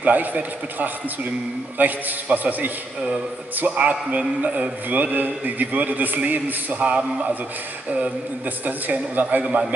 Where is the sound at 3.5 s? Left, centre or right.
Right.